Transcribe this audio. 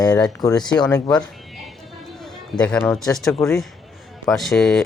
Ride করেছি অনেকবার, দেখানোর চেষ্টা করি। পাশে।